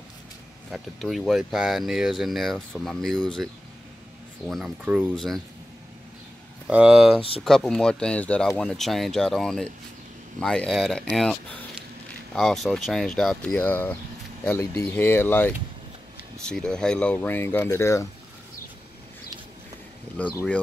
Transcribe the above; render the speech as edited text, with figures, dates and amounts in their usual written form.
Got the three-way Pioneers in there for my music, for when I'm cruising. It's a couple more things that I want to change out on it. Might add an amp. I also changed out the LED headlight. You see the halo ring under there. It look real.